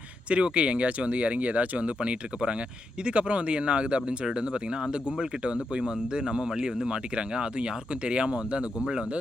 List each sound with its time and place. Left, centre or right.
0.3 s speech: right